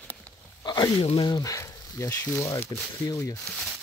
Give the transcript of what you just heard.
Are you, ma'am? Yes, you are. I can feel you.